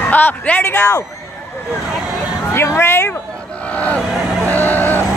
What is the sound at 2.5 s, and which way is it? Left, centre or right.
Speech, left.